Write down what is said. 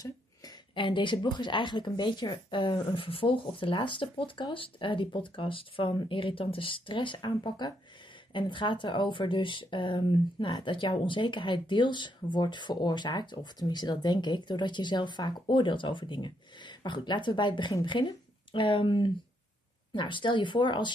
En deze blog is eigenlijk een beetje een vervolg op de laatste podcast. Die podcast van irritante stress aanpakken. En het gaat erover dus dat jouw onzekerheid deels wordt veroorzaakt, of tenminste dat denk ik, doordat je zelf vaak oordeelt over dingen. Maar goed, laten we bij het begin beginnen. Stel je voor als